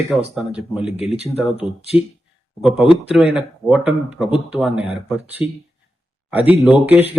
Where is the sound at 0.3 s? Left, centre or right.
Centre.